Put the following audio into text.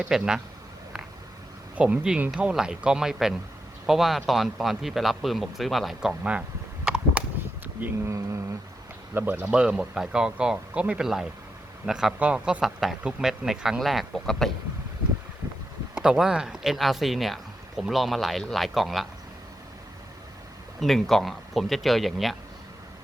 เป็นนะ ผมยิงเท่าไหร่ก็ไม่เป็น เพราะว่าตอนที่ไปรับปืนผมซื้อมาหลายกล่องมาก ยิงระเบิดระเบ้อหมดไปก็ไม่เป็นไรนะครับ ก็สับแตกทุกเม็ดในครั้งแรกปกติ แต่ว่า NRC เนี่ย ผมลองมาหลายหลายกล่องละหนึ่งกล่องอะผมจะเจออย่างเงี้ย